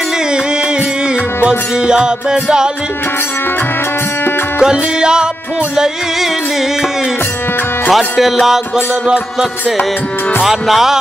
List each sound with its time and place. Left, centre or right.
1.4 s music: centre
4.6 s music: centre
7.9 s music: centre